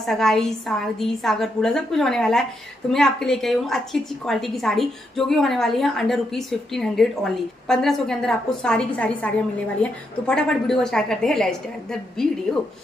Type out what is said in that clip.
सगाई, शादी, सागरपुड़ा सब कुछ होने वाला है। तो मैं आपके लेके आई हूँ अच्छी अच्छी क्वालिटी की साड़ी जो कि होने वाली है under rupees 1500 only. 1500 के अंदर आपको सारी की सारी साड़ियाँ मिलने वाली है। तो फटाफट वीडियो को स्टार्ट करते हैं। Let's start the video.